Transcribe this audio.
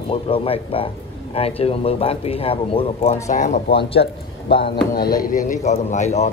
6 Pro Max បាទអាចជួយមកមើលបាន256 1030 1070បាទនឹងលេខរៀងនេះក៏តម្លៃល្អ។